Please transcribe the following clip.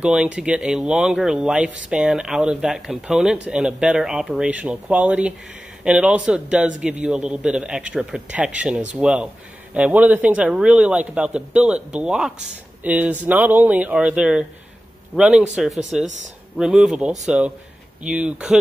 Going to get a longer lifespan out of that component and a better operational quality, and it also does give you a little bit of extra protection as well. And one of the things I really like about the Billetblokz is not only are their running surfaces removable, so you could